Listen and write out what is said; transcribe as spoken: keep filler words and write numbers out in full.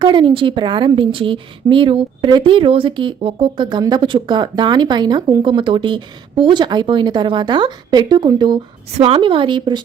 నుంచి ప్రారంభించి మీరు ప్రతి రోజుకి ఒక్కొక్క గంధపు చుక్క దానిపైన కుంకుమతోటి పూజ అయిపోయిన తర్వాత పెట్టుకుంటూ స్వామివారి.